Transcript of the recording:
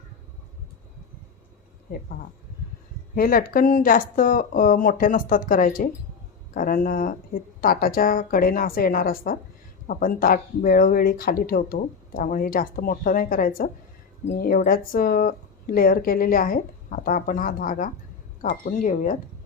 हे पहा, हे लटकन जास्त मोठे नसतात करायचे, कारण हे ताटाच्या कडेनं असं येणार असतात. आपण ताट वेळोवेळी खाली ठेवतो, त्यामुळे हे जास्त मोठं नाही करायचं. मी एवढ्याच लेअर केलेले आहेत. आता आपण हा धागा कापून घेऊयात.